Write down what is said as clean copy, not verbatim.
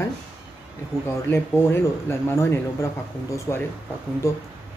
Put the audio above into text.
El jugador le pone las manos en el hombro a Facundo Suárez. Facundo